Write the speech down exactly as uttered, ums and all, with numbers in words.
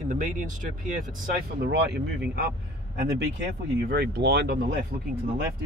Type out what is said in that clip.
In the median strip here, if it's safe on the right, you're moving up, and then be careful here, you're very blind on the left, looking to the left.